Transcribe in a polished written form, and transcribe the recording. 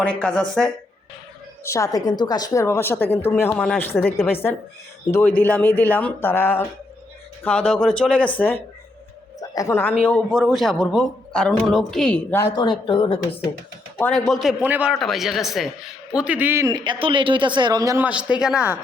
অনেক কাজ আছে। সাথে কিন্তু কাশ্মীর বাবার সাথে কিন্তু মেহমান আসছে, দেখতে পাইছেন। দই দিলাম, ই দিলাম, তারা খাওয়া দাওয়া করে চলে গেছে। এখন আমিও উপরে উঠে পড়বো, কারণ হলো কি রাত অনেকটা অনেক হয়েছে, অনেক বলতে 11:45 বাজে গেছে। প্রতিদিন এত লেট হইতেছে রমজান মাস থেকে না।